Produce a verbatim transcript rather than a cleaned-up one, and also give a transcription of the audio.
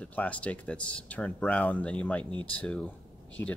Plastic that's turned brown, then you might need to heat it.